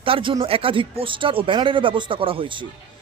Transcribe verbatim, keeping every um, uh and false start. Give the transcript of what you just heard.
তার জন্য একাধিক পোস্টার ও ব্যানারেরও ব্যবস্থা করা হয়েছে।